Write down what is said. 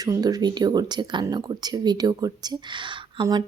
সুন্দর ভিডিও করছে, কান্না করছে, ভিডিও করছে। আমার।